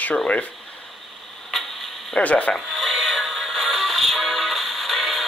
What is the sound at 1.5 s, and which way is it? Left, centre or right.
Tick-tock, centre.